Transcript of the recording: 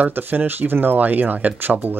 Start to finish, even though I had trouble